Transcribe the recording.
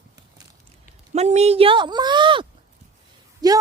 มันมีเยอะมาก เยอะ